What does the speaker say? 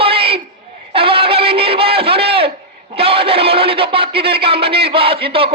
করি এবং আগামী নির্বাচনে জামাতের মনোনীত প্রার্থীদেরকে আমরা নির্বাচিত।